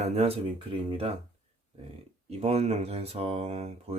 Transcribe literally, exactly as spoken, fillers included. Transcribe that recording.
안녕하세요, 민크리입니다. 네, 이번 영상에서 보여.